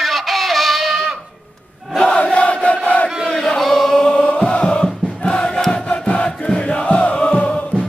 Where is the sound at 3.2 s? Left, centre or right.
Centre.